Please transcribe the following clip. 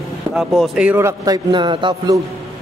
Tapos aero rack type na top load.